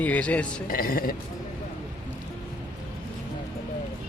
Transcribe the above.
ভেসে এসছে।